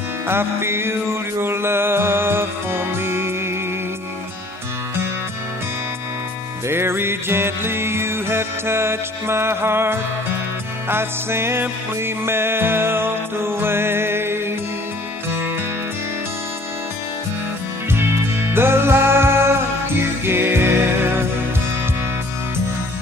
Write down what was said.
I feel your love for me. Very gently you have touched my heart. I simply melt away. The love you give.